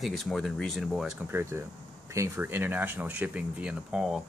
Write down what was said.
Think it's more than reasonable as compared to paying for international shipping via Nepal.